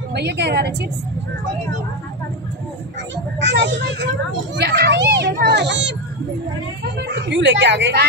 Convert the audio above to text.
भैया क्या खा रहे चिप्स? क्यों लेके आ गए?